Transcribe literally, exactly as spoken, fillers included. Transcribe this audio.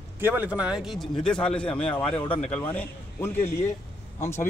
केवल इतना है कि निदेशालय से हमें हमारे ऑर्डर निकलवाने, उनके लिए हम सभी।